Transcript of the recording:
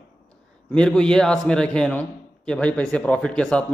मेरे को ये आस में रखे इन्हों कि भाई पैसे प्रॉफिट के साथ।